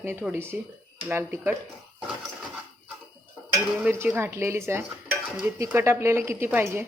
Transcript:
थोडीशी लाल तिखट, हिरवी मिरची घातलेलीच आहे, म्हणजे तिखट आपल्याला किती पाहिजे.